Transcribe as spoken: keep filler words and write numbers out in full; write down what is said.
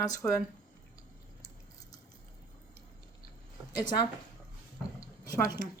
Хвилин. І це смачно.